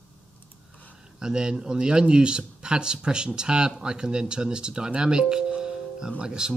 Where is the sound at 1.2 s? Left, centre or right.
Centre.